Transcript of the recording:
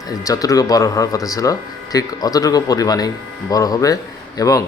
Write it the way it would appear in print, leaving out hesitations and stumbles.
যতটুকু বড় হওয়ার কথা ছিল ঠিক অতটুকু পরিমাণেই বড় হবে এবং।